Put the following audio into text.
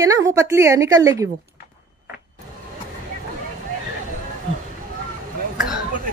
है ना, वो पतली है, निकल लेगी वो।